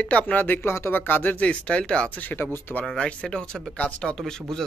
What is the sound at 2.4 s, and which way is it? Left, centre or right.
Speech, left.